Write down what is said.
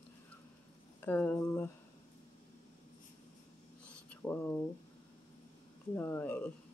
12, 9.